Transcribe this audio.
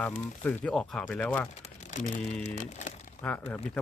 ามสื่อที่ออกข่าวไปแล้วว่ามี พระบิณฑ